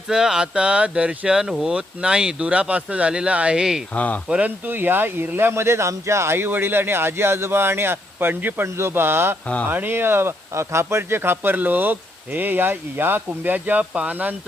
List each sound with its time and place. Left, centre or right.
0.1 s speech: centre
1.4 s speech: centre
3.9 s speech: left
4.3 s speech: right
4.6 s speech: right
8.6 s speech: right
9.6 s speech: right